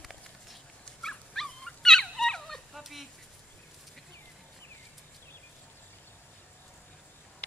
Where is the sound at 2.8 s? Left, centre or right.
Centre.